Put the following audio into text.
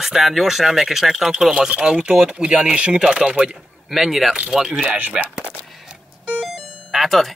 Aztán gyorsan elmegyek és megtankolom az autót, ugyanis mutatom, hogy mennyire van üresbe. Látod?